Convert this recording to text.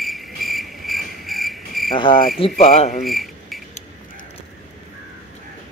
ஆஹா, கிளிப்பா?